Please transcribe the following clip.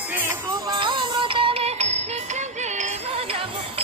నీ కృపామృతమే నిత్య జీవనము.